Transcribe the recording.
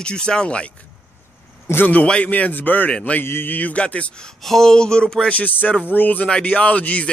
What you sound like. The white man's burden. Like you've got this whole little precious set of rules and ideologies.